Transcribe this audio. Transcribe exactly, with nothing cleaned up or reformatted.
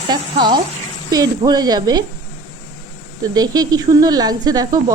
একটা খাও, পেট ভরে যাবে। তো দেখে কি সুন্দর লাগছে দেখো।